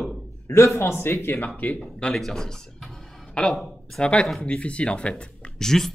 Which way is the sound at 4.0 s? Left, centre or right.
Centre.